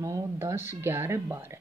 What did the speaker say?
9, 10, 11, 12।